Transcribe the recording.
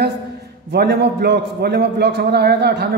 Volume of blocks, volume of blocks हमारा आया था।